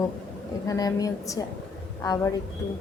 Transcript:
এখানে আমি হচ্ছে আবার একটু।